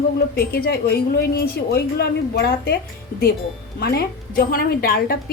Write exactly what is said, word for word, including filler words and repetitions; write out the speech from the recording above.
ওগুলো পেকে যায় ওইগুলোই নিয়েছি, ওইগুলো আমি বড়াতে দেব। মানে যখন আমি ডালটা।